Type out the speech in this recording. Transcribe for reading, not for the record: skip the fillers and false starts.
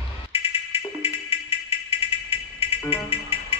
(no speech)